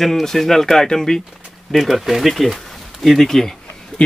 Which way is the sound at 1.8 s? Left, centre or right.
Centre.